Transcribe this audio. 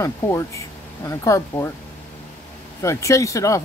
Porch, on the carport. So I chase it off.